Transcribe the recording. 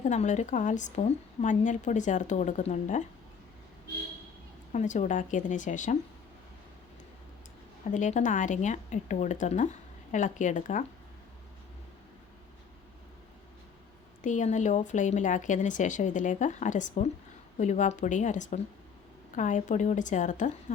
നമ്മളൊരു 1/4 സ്പൂൺ മഞ്ഞൾപ്പൊടി ചേർത്ത് കൊടുക്കുന്നുണ്ട്. ഒന്ന് ചൂടാക്കിയതിന് ശേഷം അതിലേക്ക് നാരങ്ങ ഇട്ട് കൊടുത്തൊന്ന് ഇളക്കിയെടുക്കാം. തീയൊന്ന് ലോ ഫ്ലെയിമിലാക്കിയതിന് ശേഷം ഇതിലേക്ക് 1/2 സ്പൂൺ ഉലുവാപ്പൊടിയും 1/2 സ്പൂൺ കായപ്പൊടി കൂടി ചേർത്ത്.